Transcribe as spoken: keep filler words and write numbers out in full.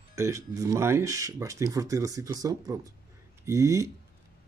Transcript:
De mais, basta inverter a situação, pronto. E